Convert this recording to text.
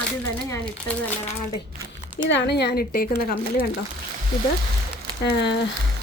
ആദ്യം തന്നെ ഞാൻ ഇട്ടത് തന്നെ കാണട്ടെ. ഇതാണ് ഞാൻ ഇട്ടേക്കുന്ന കമ്മൽ കണ്ടോ. ഇത്.